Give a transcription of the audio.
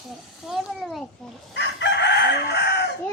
Table వేశారు.